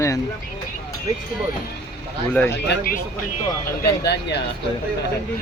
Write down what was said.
Ayan. Vegetable. Gulay. Parang gusto ko rin to ah. Ang ganda niya.